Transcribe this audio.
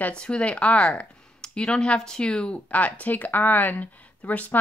That's who they are. You don't have to take on the